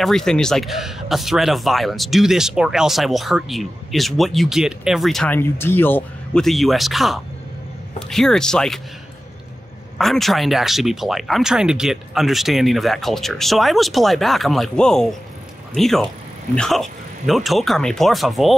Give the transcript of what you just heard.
Everything is like a threat of violence. Do this or else I will hurt you is what you get every time you deal with a US cop. Here it's like, I'm trying to actually be polite. I'm trying to get understanding of that culture. So I was polite back. I'm like, whoa, amigo, no, no tocarme, por favor.